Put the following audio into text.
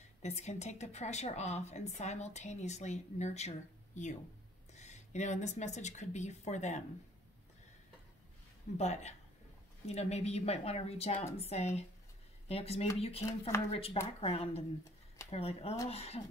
This can take the pressure off and simultaneously nurture you. You know, and this message could be for them. But, you know, maybe you might want to reach out and say, you know, because maybe you came from a rich background and they're like, oh, I don't